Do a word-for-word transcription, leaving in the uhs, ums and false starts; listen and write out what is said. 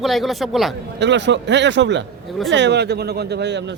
এগুলো সবগুলা? এগুলো সব, হ্যাঁ, এগুলো সবলা। এগুলো এগুলো সবগুলা। এবার মনে করেন যে ভাই আপনার।